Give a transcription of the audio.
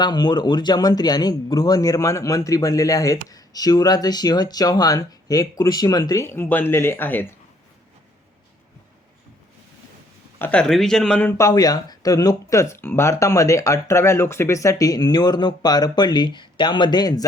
मोर ऊर्जा मंत्री आणि गृहनिर्माण मंत्री बनलेले आहेत. शिवराज सिंह चौहान हे कृषी मंत्री बनलेले आहेत. आता रिव्हिजन म्हणून पाहूया तर नुकतंच भारतामध्ये 18व्या लोकसभेसाठी निवडणूक पार पडली, त्यामध्ये.